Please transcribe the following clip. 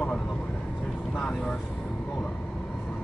号才能回来，这恒大那边人不够了。说。